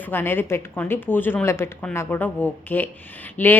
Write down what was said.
అనేది పెట్టుకోండి. పూజ రూమ్లో పెట్టుకున్నా కూడా ఓకే. లేదు.